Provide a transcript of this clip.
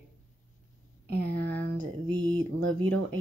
And the Lavido